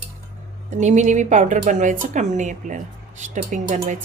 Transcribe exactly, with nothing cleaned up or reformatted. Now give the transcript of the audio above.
नेहमी नेहमी पावडर बनवायचं काम नाही आपल्याला, स्टफिंग बनवायचं.